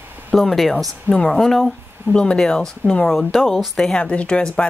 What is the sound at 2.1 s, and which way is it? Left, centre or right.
Speech, centre.